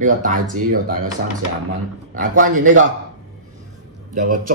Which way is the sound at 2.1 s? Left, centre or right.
Right.